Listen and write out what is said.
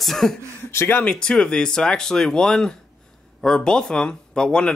She got me two of these, so actually one, or both of them, but one at